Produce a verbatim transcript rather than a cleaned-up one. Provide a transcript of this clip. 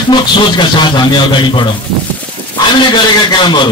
सोचका साथ हामी अगाडि बढौँ। हामीले गरेका कामहरू।